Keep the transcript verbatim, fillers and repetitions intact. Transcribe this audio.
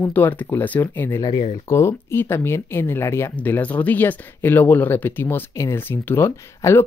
Punto de articulación en el área del codo y también en el área de las rodillas. El lobo lo repetimos en el cinturón. Algo